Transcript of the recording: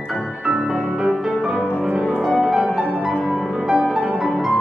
(no speech)